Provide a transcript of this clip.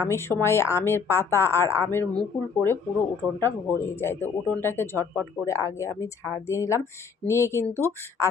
আমের সময় আমের পাতা আর আমের মুকুল পড়ে পুরো উঠোনটা ভরে যায়। তো উঠোনটাকে ঝটপট করে আগে আমি ঝাড় দিয়ে নিলাম, নিয়ে কিন্তু।